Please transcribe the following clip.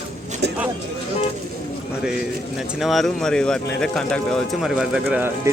మరి నచ్చిన వారు మరి వారిని అయితే కాంటాక్ట్ కావచ్చు. మరి వారి దగ్గర.